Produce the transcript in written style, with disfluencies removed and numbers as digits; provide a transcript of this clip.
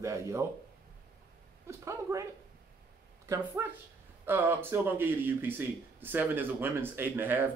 That, yo. It's pomegranate. Kind of fresh. Still gonna give you the UPC. The 7 is a women's 8.5.